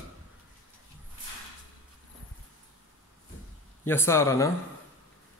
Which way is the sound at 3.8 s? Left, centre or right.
Centre.